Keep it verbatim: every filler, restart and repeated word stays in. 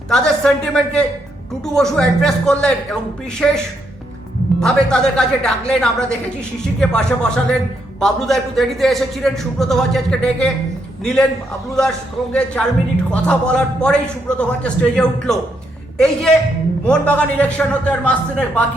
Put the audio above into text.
তাদের সেন্টিমেন্টকে টুটু বসু অ্যাড্রেস করলেন এবং বিশেষভাবে তাদের কাছে ডাকলেন। আমরা দেখেছি শিশিরকে পাশে বসালেন, বাবলুদা একটু দেরিতে এসেছিলেন, সুব্রত ভট্টাচার্যকে ডেকে নিলেন। বাবলুদার সঙ্গে চার মিনিট কথা বলার পরেই সুব্রত ভট্টাচার্য স্টেজে উঠলো। এই যে মোহনবাগান ইলেকশন হতে আর মাস তিনেক বাকি।